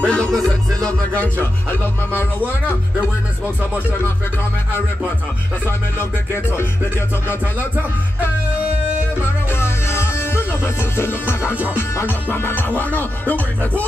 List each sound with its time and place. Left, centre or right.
0.0 s music: centre
1.4 s music: left
5.7 s music: left
9.5 s music: left